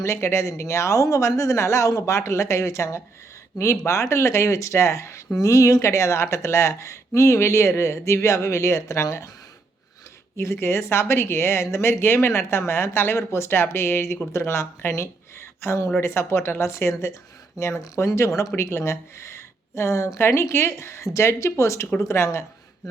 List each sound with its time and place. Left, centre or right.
0.0 s speech: left
10.3 s speech: left